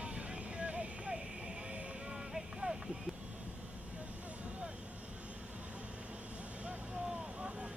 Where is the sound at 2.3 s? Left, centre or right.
Centre.